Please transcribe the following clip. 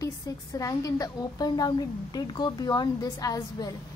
6th rank in the open round, it did go beyond this as well.